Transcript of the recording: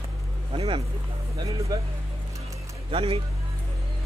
Janhvi ma'am. Janhvi, look back. Janhvi.